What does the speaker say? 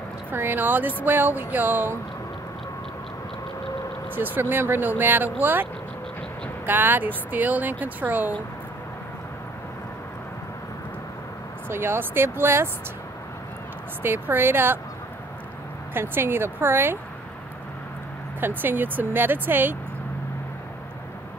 Praying all is well with y'all. Just remember, no matter what, God is still in control. So y'all stay blessed. Stay prayed up. Continue to pray. Continue to meditate.